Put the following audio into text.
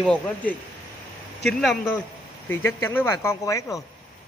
Một đó anh chị, 9 năm thôi thì chắc chắn với bà con cô bác rồi.